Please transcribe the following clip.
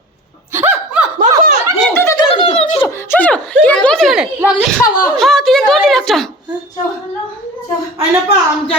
কি যেন দৌড় দিল রে। হ্যাঁ, কি যেন দৌড় দিল একটা। আইনা পা আমি।